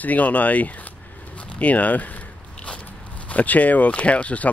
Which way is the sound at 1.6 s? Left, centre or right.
Left.